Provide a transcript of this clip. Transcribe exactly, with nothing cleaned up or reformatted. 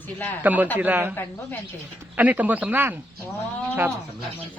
ศิลา ตำบลศิลา เดียวกันบ่แม่นติ อันนี้ตำบลสำราญ อ๋อ ครับ ตำบล